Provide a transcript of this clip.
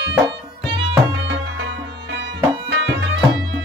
(no speech)